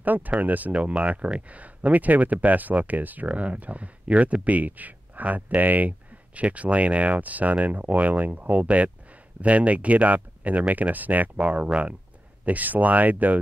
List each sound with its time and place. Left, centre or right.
0.0 s speech: right